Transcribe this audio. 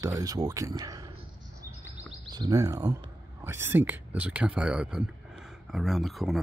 Day's walking. So now, I think there's a cafe open around the corner.